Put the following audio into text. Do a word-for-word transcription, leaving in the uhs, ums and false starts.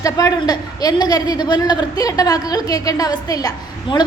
കഷ്ടപ്പാടുണ്ട് എന്ന് കരുതി ഇതുപോലുള്ള വൃത്തികെട്ട വാക്കുകൾ കേൾക്കേണ്ട അവസ്ഥയില്ല മോള്.